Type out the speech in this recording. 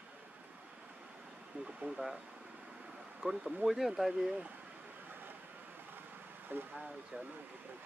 ខ្ញុំកំពុងតែគុណតែមួយទេតែវាបញ្ហាច្រើនណាស់វាត្រូវ។